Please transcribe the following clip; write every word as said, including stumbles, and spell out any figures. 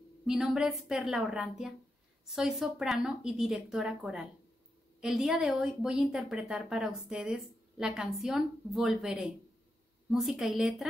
Mi nombre es Perla Orrantia, soy soprano y directora coral. El día de hoy voy a interpretar para ustedes la canción Volveré, música y letra.